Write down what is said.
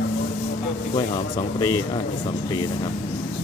กล้วยหอม2 ปลีมี2 ปลีนะครับ